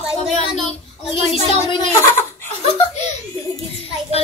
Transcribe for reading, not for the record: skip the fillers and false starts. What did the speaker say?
Kami, ang linis namin eh. Spider.